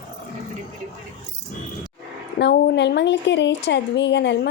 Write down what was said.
ನಾವು ನೆಲಮಂಗ್ಲಕ್ಕೆ ರೀಚ್ ಆದ್ವಿ. ಈಗ.